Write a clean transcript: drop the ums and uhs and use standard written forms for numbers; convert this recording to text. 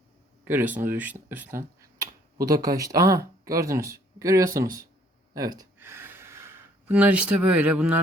Görüyorsunuz üstten. Bu da kaçtı. Aha, gördünüz. Görüyorsunuz. Evet. Bunlar işte böyle. Bunlar.